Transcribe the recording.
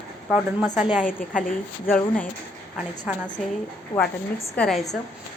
Powder मसाले आहे ते खाली जळू नयेत आणि छान असे वाटण मिक्स करायचं.